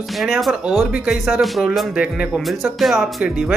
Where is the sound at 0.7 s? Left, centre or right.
Right.